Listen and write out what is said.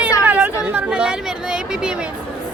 കലോത്സവം പറഞ്ഞിട്ട് എല്ലാവരും വരുന്നത് APPM.